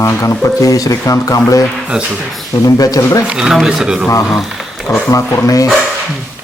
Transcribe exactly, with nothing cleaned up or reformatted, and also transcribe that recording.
Ganapati Srikanth Kamble. Sir. ನಿಮ್ಮ batch ಅಲ್ರಿ? ನಮ್ಮ ಹೆಸರು. ಹಾಂ ಹಾಂ ಕಲ್ಪನಾ ಕುರ್ನಿ.